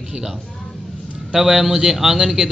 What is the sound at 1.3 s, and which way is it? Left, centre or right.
A man's voice, centre.